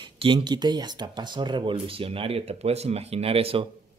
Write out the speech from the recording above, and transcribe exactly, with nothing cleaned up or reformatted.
Quien quite y hasta paso revolucionario, ¿te puedes imaginar eso?